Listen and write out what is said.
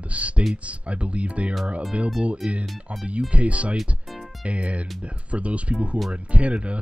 The States. I believe they are available on the UK site, and for those people who are in Canada,